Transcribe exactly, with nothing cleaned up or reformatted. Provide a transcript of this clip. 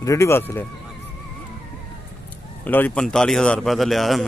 Ready वास्ते लिया। लो जी, पैंतालीस हज़ार रुपये का लिया है।